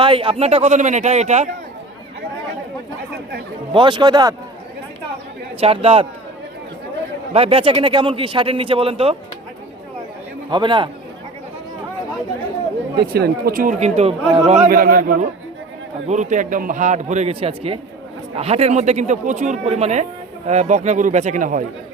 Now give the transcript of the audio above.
ভাই আপনারটা কত নেবেন? এটা এটা বয়স কয় দাঁত? 4 দাঁত। ভাই বেচা কিনা কেমন কি 60-এর নিচে বলেন তো? হবে না? দেখছিলেন প্রচুর কিন্তু রং বেরঙের গরু, গরুতে একদম হাট ভরে গেছে আজকে। হাটের মধ্যে কিন্তু প্রচুর পরিমাণে বকনা গরু বেচা কিনা হয়।